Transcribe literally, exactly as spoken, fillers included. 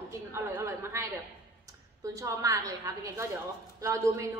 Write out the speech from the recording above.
กินอร่อยๆมาให้แบบ ตูนชอบมากเลยค่ะเป็นไงก็เดี๋ยวรอดูเมนู